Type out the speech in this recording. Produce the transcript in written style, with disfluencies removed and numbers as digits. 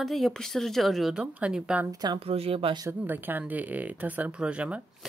Yapıştırıcı arıyordum. Hani ben bir tane projeye başladım da kendi tasarım projeme.